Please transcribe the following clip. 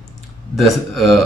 The